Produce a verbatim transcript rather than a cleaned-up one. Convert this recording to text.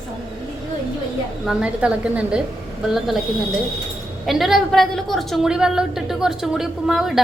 നന്നായിട്ട് തിളക്കുന്നുണ്ട്, വെള്ളം തിളയ്ക്കുന്നുണ്ട്. എന്റെ ഒരു അഭിപ്രായത്തിൽ കുറച്ചും കൂടി വെള്ളം ഇട്ടിട്ട് കുറച്ചും കൂടി ഉപ്പുമാവ് ഇടാം.